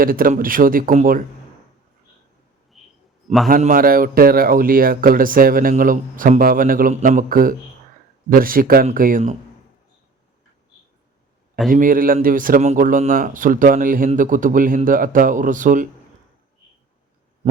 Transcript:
ചരിത്രം പരിശോധിക്കുമ്പോൾ മഹാന്മാരായ ഒട്ടേറെ ഔലിയാക്കളുടെ സേവനങ്ങളും സംഭാവനകളും നമുക്ക് ദർശിക്കാൻ കഴിയുന്നു. അജ്മീറിൽ അന്ത്യവിശ്രമം കൊള്ളുന്ന സുൽത്താനുൽ ഹിന്ദ്, കുത്തുബുൽ ഹിന്ദ്, അത്താ ഉർ റസൂൽ.